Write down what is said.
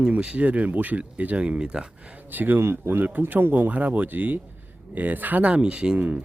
시제를 모실 예정입니다. 지금 오늘 풍천공 할아버지의 사남이신